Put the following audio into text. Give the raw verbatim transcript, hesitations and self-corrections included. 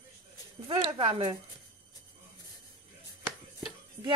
Wylewamy.